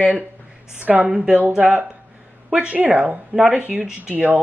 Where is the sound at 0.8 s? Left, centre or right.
Right.